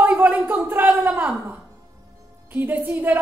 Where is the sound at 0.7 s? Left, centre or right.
Right.